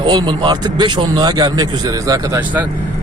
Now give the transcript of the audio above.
Olmadım, artık 5 onluğa gelmek üzereyiz arkadaşlar.